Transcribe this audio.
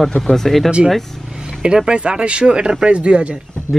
পার্থক্য আছে। এটার প্রাইস? এটার প্রাইস 2800, এটার প্রাইস 2000।